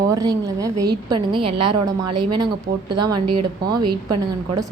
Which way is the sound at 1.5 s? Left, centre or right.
Right.